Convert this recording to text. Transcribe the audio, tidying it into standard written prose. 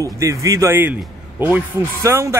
Devido a ele, ou em função da